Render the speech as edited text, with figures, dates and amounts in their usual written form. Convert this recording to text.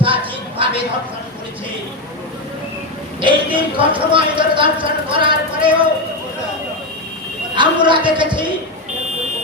ভাবে ধর্ষণ করেছে। এই দীর্ঘ সময় ধরে ধর্ষণ করার পরেও আমরা দেখেছি।